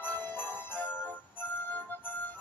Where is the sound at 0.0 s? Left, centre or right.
Left.